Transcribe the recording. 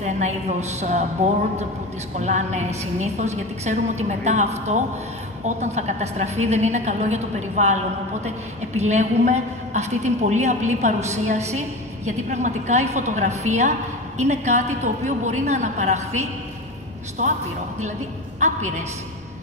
Ένα είδος board που τις κολλάνε συνήθως, γιατί ξέρουμε ότι μετά αυτό, όταν θα καταστραφεί, δεν είναι καλό για το περιβάλλον. Οπότε επιλέγουμε αυτή την πολύ απλή παρουσίαση, γιατί πραγματικά η φωτογραφία είναι κάτι το οποίο μπορεί να αναπαραχθεί στο άπειρο, δηλαδή άπειρες.